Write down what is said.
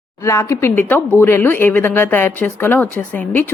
రాగి పిండితో బూరెలు ఏ విధంగా తయారు చేసుకోవాలో వచ్చేసేయండి.